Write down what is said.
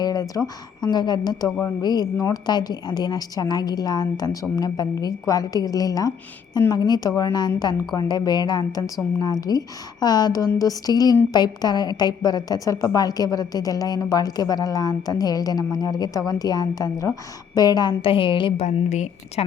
ಹೇಳಿದ್ರು. ಹಾಗಾಗಿ ಅದನ್ನ ತೊಗೊಂಡ್ವಿ. ಇದು ನೋಡ್ತಾಯಿದ್ವಿ, ಅದೇನು ಅಷ್ಟು ಚೆನ್ನಾಗಿಲ್ಲ ಅಂತಂದು ಸುಮ್ಮನೆ ಬಂದ್ವಿ. ಕ್ವಾಲಿಟಿ ಇರಲಿಲ್ಲ. ನನ್ನ ಮಗನಿಗೆ ತೊಗೊಳ್ಳೋಣ ಅಂತ ಅಂದ್ಕೊಂಡೆ, ಬೇಡ ಅಂತಂದು ಸುಮ್ಮನಾದ್ವಿ. ಅದೊಂದು ಸ್ಟೀಲಿನ ಪೈಪ್ ಥರ ಟೈಪ್ ಬರುತ್ತೆ, ಅದು ಸ್ವಲ್ಪ ಬಾಳಿಕೆ ಬರುತ್ತೆ, ಇದೆಲ್ಲ ಏನು ಬಾಳಿಕೆ ಬರಲ್ಲ ಅಂತಂದು ಹೇಳಿದೆ ನಮ್ಮ ಮನೆಯವ್ರಿಗೆ. ತೊಗೊತೀಯಾ ಅಂತಂದರು, ಬೇಡ ಅಂತ ಹೇಳಿ ಬಂದ್ವಿ.